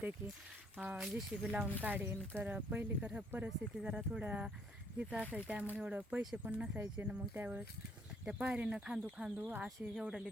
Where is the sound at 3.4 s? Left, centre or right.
Centre.